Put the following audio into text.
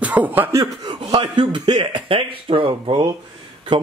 Why you being extra, bro? Come